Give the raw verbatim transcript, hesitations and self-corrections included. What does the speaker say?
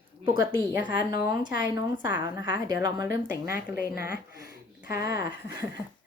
ปกตินะคะ น้องชายน้องสาวนะคะ เดี๋ยวเรามาเริ่มแต่งหน้ากันเลยนะ ค่ะ